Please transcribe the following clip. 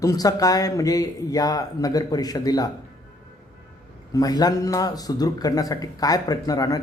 तुमचा काय म्हणजे या नगर परिषदेला महिलांना सुदृढ करण्यासाठी काय प्रयत्न राहणार?